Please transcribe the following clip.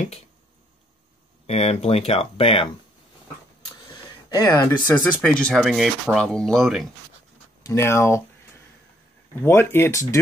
And blink out. Bam. And it says this page is having a problem loading. Now, what it's